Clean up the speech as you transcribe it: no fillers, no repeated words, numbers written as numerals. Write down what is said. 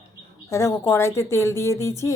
দেখো কড়াইতে তেল দিয়ে দিয়েছি।